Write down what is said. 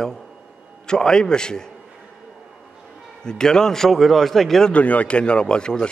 Çok ayıp bir şey. Gelen şov virajda geri dönüyor kendi arabası. Orada.